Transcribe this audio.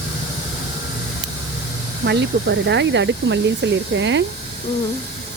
மல்லிப்பூ பாருடா, இது அடுக்கு மல்லின்னு சொல்லியிருக்கேன்.